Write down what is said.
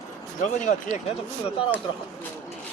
명은이가 뒤에 계속 붙어서 따라오더라.